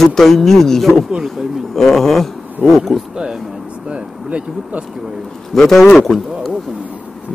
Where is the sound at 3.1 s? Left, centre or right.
Centre.